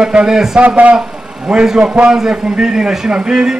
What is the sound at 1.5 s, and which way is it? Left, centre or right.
A man's voice, centre.